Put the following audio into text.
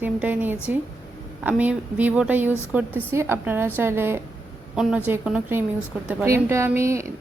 ক্রিমটাই নিয়েছি। আমি ভিভোটা ইউজ করতেছি, আপনারা চাইলে অন্য যে কোনো ক্রিম ইউজ করতে পারেন। ক্রিমটা আমি